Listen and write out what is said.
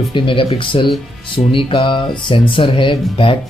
50 megapixel Soni का sensor है back.